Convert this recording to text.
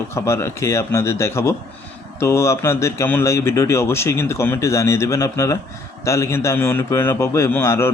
খাবার খেয়ে আপনাদের দেখাবো। তো আপনাদের কেমন লাগে ভিডিওটি অবশ্যই কিন্তু কমেন্টে জানিয়ে দেবেন আপনারা, তাহলে কিন্তু আমি অনুপ্রেরণা পাবো এবং আরও।